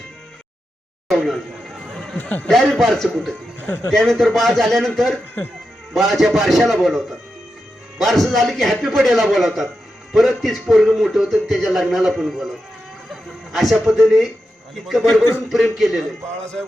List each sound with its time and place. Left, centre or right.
1.1 s chatter: centre
2.1 s speech: left
2.5 s a man's voice: centre
13.5 s a man's voice: centre